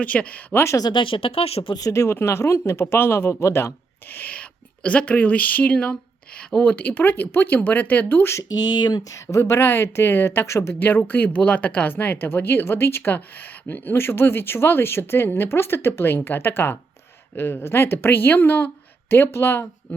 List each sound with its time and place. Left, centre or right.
0.0 s speech: centre
0.5 s speech: left
1.9 s speech: left
4.1 s speech: left
8.4 s speech: left
9.0 s speech: left